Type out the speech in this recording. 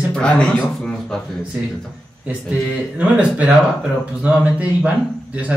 Ale y yo fuimos parte de Sí. Secreto. No me lo esperaba, pero pues nuevamente Iván, ya.